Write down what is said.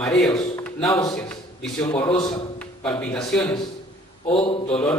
Mareos, náuseas, visión borrosa, palpitaciones o dolor.